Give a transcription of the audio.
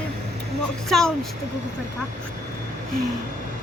No, chciało mi się tego goferka.